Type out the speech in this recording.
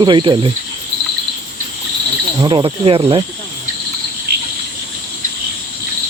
Fight അല്ലേ? അങ്ങോട്ട് ഉടക്കി കയറല്ലേ.